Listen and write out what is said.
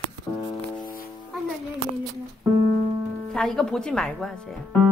아니, 아니, 아니, 아니. 자, 이거 보지 말고 하세요.